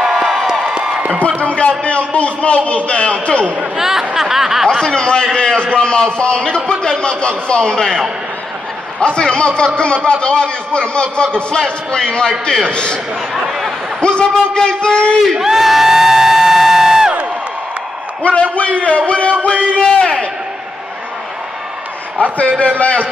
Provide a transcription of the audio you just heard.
And put them goddamn Boost Mobiles down, too. I seen them ragged ass grandma phone. Nigga, put that motherfucking phone down. I seen a motherfucker come up out the audience with a motherfucking flat screen like this. What's up, OKC? Where that weed at? Where that weed at? I said that last